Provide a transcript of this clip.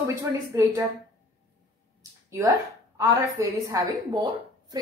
Which one is greater? Your RF wave is having more